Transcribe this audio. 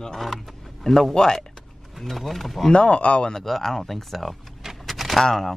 In the what? In the glove compartment. No. Oh, in the glove? I don't think so. I don't know.